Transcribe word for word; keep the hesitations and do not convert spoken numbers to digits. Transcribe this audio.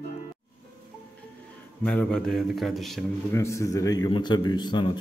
Merhaba değerli kardeşlerim. Bugün sizlere yumurta büyüsünü anlatıyorum.